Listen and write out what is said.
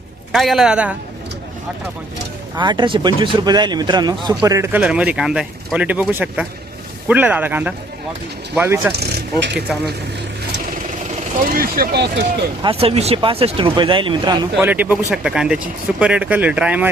काय गेला दादा हा? 1825 रुपये जाईल मित्रांनो. Super red colour मध्ये कांदा आहे. क्वालिटी बघू शकता. कुठला दादा कांदा? वावीचा. ओके, चालेल. 2665. हा 2665 रुपये जाईल मित्रांनो. क्वालिटी बघू शकता कांद्याची. Super red colour, dry.